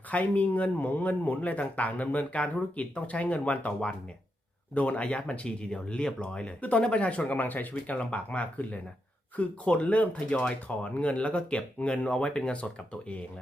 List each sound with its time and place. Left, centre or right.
0.1 s speech: left
7.3 s speech: left